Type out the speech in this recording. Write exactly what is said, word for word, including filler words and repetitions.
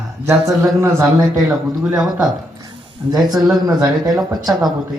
ज्याचं लग्न झालं नाही त्याला गुदगुल्या होतात आणि ज्याचं लग्न झाले त्याला पश्चाताप होते.